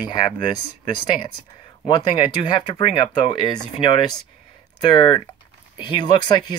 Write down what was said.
Have this stance. One thing I do have to bring up though is, if you notice, he looks like he's